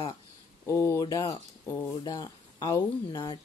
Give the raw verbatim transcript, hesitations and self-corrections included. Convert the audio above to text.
ఓడ ఓడ. ఔ.